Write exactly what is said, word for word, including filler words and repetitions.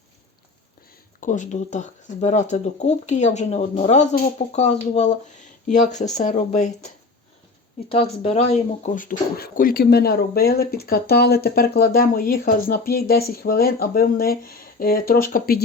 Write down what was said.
Кожну так збирати до кубки, я вже неодноразово показувала, як це все робити. І так збираємо кожну кульку. Кульки ми наробили, підкатали, тепер кладемо їх на п'ять-десять хвилин, аби вони е, трошки підійшли.